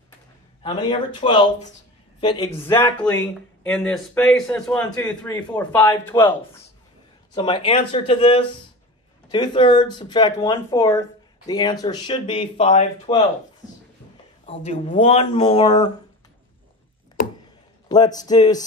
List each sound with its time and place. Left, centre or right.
0.6 s speech: centre
14.4 s speech: left
17.8 s speech: centre